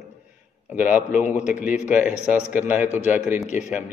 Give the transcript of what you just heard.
अगर आप लोगों को तकलीफ़ का एहसास करना है तो जाकर इनकी फैमिली।